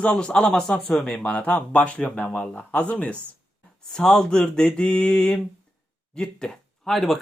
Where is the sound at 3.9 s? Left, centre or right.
Centre.